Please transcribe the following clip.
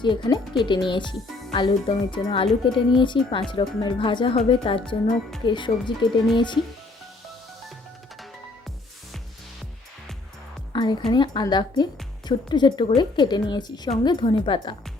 এখানে কেটে নিয়েছি। আলুর দমের জন্য আলু কেটে নিয়েছি, 5 রকমের ভাজা হবে তার জন্য সবজি কেটে নিয়েছি। আর এখানে আদাকে ছোট্ট ছোট্ট করে কেটে নিয়েছি, সঙ্গে ধনে পাতা।